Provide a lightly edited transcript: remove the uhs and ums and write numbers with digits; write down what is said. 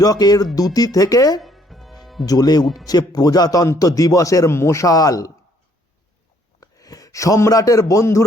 হীরকের দ্যুতি থেকে জ্বলে উঠছে প্রজাতন্ত্র দিবসের মশাল। সম্রাটের বন্ধুরা।